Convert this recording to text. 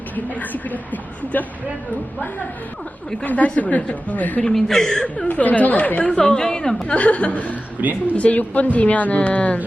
개같이 그렸대. 진짜? 이 그림 다시 그려줘. 그러면 그림 인정해줄게. 저는 어때요? 은정이는 그림? 이제 6분 뒤면은.